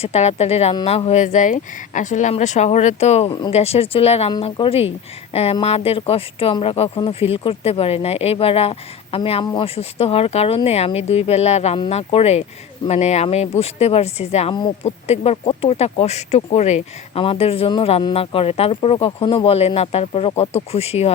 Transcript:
তাড়াতাড়ি রান্না হয়ে যায়। আসলে আমরা শহরে তো গ্যাসের চুলায় রান্না করি, মাদের কষ্ট আমরা কখনো ফিল করতে পারি না। এইবার আমি আম্মু অসুস্থ হওয়ার কারণে আমি দুই বেলা রান্না করে মানে আমি বুঝতে পারছি যে আম্মু প্রত্যেকবার কতটা কষ্ট করে আমাদের জন্য রান্না করে, তারপরও কখনো বলে না, তারপরও কত খুশি হয়।